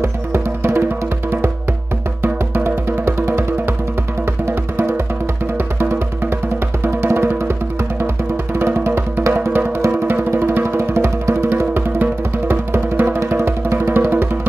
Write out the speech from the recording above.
(no speech)